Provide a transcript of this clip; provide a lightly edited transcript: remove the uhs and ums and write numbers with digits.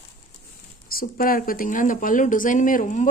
சூப்பராக இருக்கு பார்த்தீங்களா? இந்த பல்லு டிசைனுமே ரொம்ப